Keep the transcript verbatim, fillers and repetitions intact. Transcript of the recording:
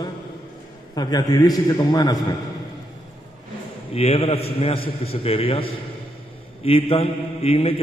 Θα διατηρήσει και το management. Η έδρα της νέας της εταιρείας ήταν, είναι και